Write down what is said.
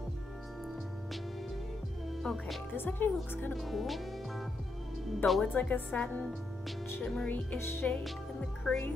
Okay, this actually looks kind of cool. Though it's like a satin shimmery-ish shade in the crease.